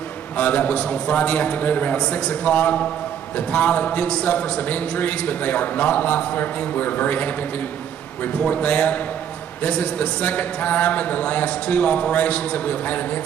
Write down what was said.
That was on Friday afternoon around 6 o'clock. The pilot did suffer some injuries, but they are not life-threatening. We're very happy to report that. This is the second time in the last two operations that we have had an